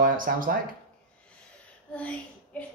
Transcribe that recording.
It sounds like?